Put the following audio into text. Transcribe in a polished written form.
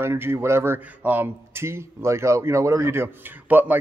Energy, whatever, tea, like, you know, whatever you do. But my